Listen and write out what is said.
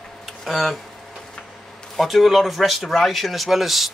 I do a lot of restoration as well as